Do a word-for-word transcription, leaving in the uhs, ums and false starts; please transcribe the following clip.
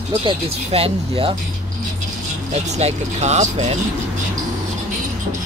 Look at this fan here. That's like a car fan.